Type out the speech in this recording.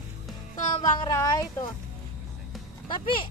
Sama Bang Roy tuh. Tapi